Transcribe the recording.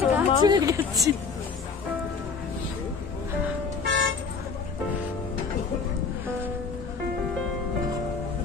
গাছ হয়ে গেছি।